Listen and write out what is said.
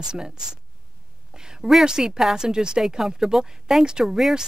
Rear seat passengers stay comfortable thanks to rear